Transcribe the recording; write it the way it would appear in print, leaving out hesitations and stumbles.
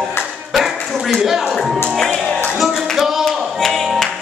Back to reality. Look at God.